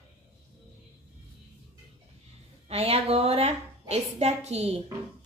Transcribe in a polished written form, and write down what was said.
Aí agora, esse daqui.